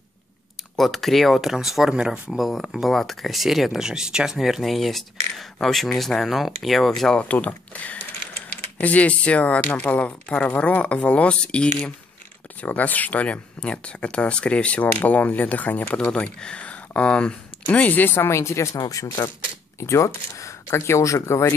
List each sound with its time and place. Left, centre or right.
0.7 s speech: centre
2.0 s speech: centre
2.3 s speech: centre
7.2 s speech: left
12.5 s speech: left
17.7 s speech: left
18.3 s speech: left
19.8 s speech: left